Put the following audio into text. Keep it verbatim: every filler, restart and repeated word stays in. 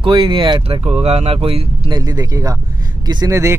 कोई नहीं अट्रैक्ट होगा ना कोई इतने जल्दी देखेगा। किसी ने देख।